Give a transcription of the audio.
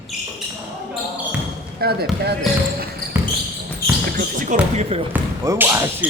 해야 돼, 패야 돼. 그 피지컬 어떻게 펴요? 어이구, 아씨.